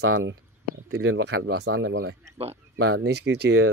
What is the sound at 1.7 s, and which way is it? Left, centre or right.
Speech, right.